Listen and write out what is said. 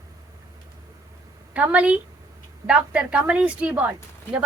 Kamali, doctor Kamali Sripal. இங்க.